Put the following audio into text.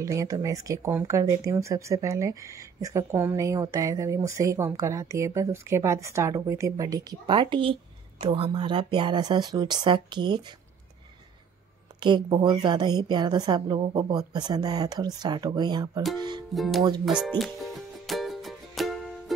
रही हैं तो मैं इसके कॉम कर देती हूँ। सबसे पहले इसका कॉम नहीं होता है, तभी मुझसे ही कॉम कराती है बस। उसके बाद स्टार्ट हो गई थी बर्थडे की पार्टी। तो हमारा प्यारा सा स्वीट सा केक बहुत ज़्यादा ही प्यारा था, सब लोगों को बहुत पसंद आया था। और स्टार्ट हो गई यहाँ पर मौज मस्ती।